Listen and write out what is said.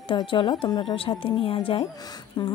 তো চলো তোমরাও সাথে নিয়ে যাই।